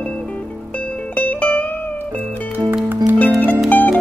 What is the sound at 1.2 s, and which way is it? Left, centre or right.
Music, left.